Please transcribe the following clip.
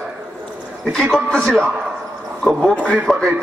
কি করতেছিলাম? বকরি পাকাইতে।